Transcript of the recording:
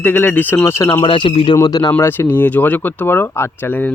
নিতে গেলে ডিসক্রিপশন বক্সে নাম্বার আছে, ভিডিওর মধ্যে নাম্বার আছে, নিয়ে যোগাযোগ করতে পারো। আর চ্যানেলে।